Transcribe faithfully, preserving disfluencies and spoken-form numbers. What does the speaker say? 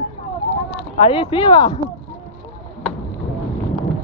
Ahí sí va.